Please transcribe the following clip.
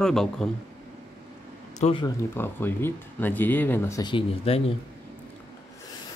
Второй балкон. Тоже неплохой вид на деревья, на соседние здания.